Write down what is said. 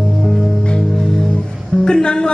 Kenanglah.